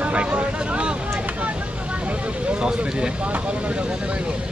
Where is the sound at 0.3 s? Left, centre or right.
Right.